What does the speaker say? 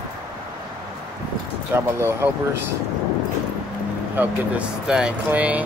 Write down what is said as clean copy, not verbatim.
Got my little helpers. Help get this thing clean.